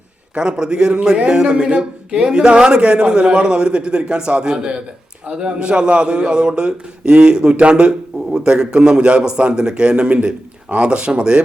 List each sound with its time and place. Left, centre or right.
0.3 s a man's voice: right